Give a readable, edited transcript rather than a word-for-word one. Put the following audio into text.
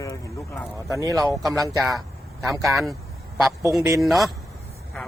เห็นลูกรัง อ๋อตอนนี้เรากำลังจะทำการปรับปรุงดินเนาะ ครับ